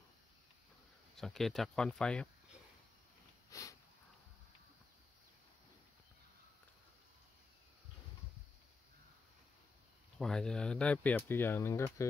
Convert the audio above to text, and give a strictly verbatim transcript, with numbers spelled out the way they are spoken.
สังเกตจากควันไฟครับ หวายจะได้เปรียบอยู่อย่างหนึ่งก็คือ